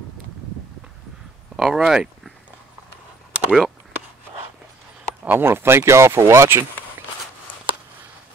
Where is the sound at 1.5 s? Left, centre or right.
Centre.